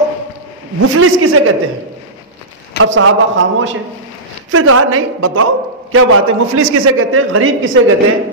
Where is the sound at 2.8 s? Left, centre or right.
Right.